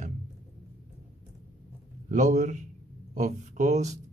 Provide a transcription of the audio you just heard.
Lower of cost.